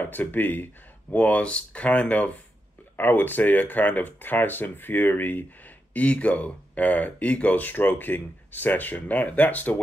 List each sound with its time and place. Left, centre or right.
0.0 s speech: left
1.1 s speech: left
3.0 s speech: left